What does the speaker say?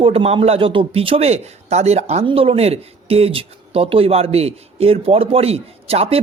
Court মামলা যত পিছবে, তাদের আন্দোলনের তেজ ততই বাড়বে। এর পরপরই চাপে।